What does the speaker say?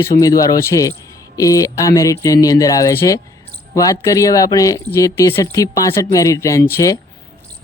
ઉમેદવારો છે એ આ મેરિટ રેન્જની અંદર આવે છે. વાત કરીએ હવે આપણે જે 63થી 65 મેરિટ રેન્જ છે.